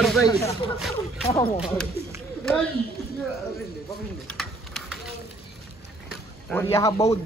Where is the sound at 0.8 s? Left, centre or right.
Centre.